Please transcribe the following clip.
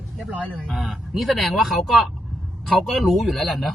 เรียบร้อยเลย นี่แสดงว่าเขาก็รู้อยู่แล้วแหละเนอะ